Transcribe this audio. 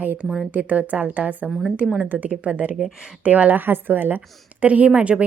आहेत म्हणून तिथं चालतं असं, म्हणून ती म्हणत होती की पदर घे. ते मला हसू आला. तर ही माझ्या बहीण.